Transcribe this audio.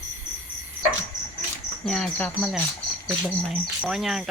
ย่ากลับมาแล้ว ไปเบิ่งใหม่ อ๋อ ย่า